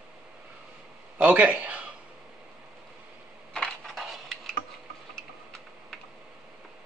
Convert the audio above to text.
Okay.